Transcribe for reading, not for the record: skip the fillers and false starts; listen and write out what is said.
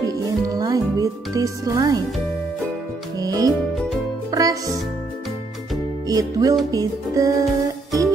Be in line with this line. Okay, press. It will be the E.